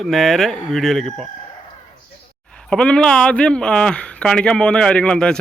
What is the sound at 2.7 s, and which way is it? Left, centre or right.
Speech, centre.